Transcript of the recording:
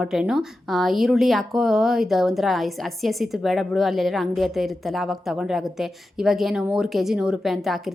ಹಣ್ಣು. ಈರುಳ್ಳಿ ಯಾಕೋ ಇದು ಒಂಥರ ಹಸಿ ಹಸಿತ್ತು, ಬೇಡ ಬಿಡು, ಅಲ್ಲೆಲ್ಲರ ಅಂಗಡಿ ಹತ್ರ ಇರುತ್ತಲ್ಲ, ಅವಾಗ ತೊಗೊಂಡ್ರೆ ಆಗುತ್ತೆ. ಇವಾಗೇನು 3 ಕೆಜಿ 100 ರೂಪಾಯಿ ಅಂತ ಹಾಕಿರ್ತಾರೆ.